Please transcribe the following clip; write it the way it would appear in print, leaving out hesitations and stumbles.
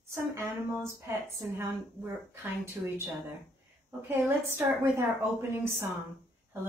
some animals, pets, and how we're kind to each other. Okay, let's start with our opening song.